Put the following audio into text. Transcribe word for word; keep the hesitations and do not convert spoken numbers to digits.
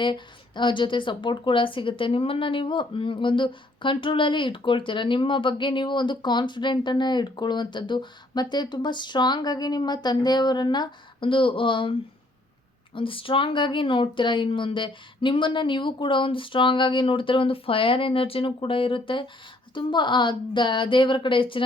ಜೊತೆ ಸಪೋರ್ಟ್ ಕೂಡ ಸಿಗುತ್ತೆ. ನಿಮ್ಮನ್ನು ನೀವು ಒಂದು ಕಂಟ್ರೋಲಲ್ಲಿ ಇಟ್ಕೊಳ್ತೀರ. ನಿಮ್ಮ ಬಗ್ಗೆ ನೀವು ಒಂದು ಕಾನ್ಫಿಡೆಂಟನ್ನು ಇಟ್ಕೊಳ್ಳುವಂಥದ್ದು, ಮತ್ತು ತುಂಬ ಸ್ಟ್ರಾಂಗಾಗಿ ನಿಮ್ಮ ತಂದೆಯವರನ್ನು ಒಂದು ಒಂದು ಸ್ಟ್ರಾಂಗಾಗಿ ನೋಡ್ತೀರಾ. ಇನ್ನು ಮುಂದೆ ನಿಮ್ಮನ್ನು ನೀವು ಕೂಡ ಒಂದು ಸ್ಟ್ರಾಂಗಾಗಿ ನೋಡ್ತೀರ. ಒಂದು ಫೈರ್ ಎನರ್ಜಿನೂ ಕೂಡ ಇರುತ್ತೆ. ತುಂಬ ದೇವರ ಕಡೆ ಹೆಚ್ಚಿನ.